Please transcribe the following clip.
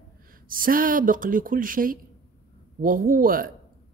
سابق لكل شيء، وهو.